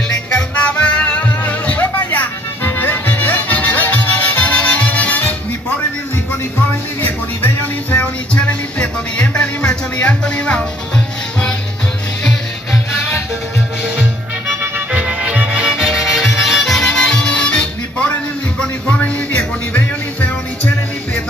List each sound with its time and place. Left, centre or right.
0.1 s music: centre
7.4 s music: centre
14.9 s music: centre